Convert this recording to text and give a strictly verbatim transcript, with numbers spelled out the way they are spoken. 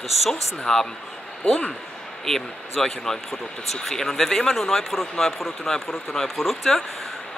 Ressourcen haben, um eben solche neuen Produkte zu kreieren. Und wenn wir immer nur neue Produkte, neue Produkte, neue Produkte, neue Produkte,